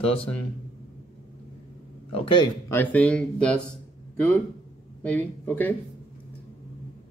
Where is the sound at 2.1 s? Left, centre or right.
Centre.